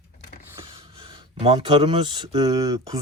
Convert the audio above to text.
Mantarımız kuzu.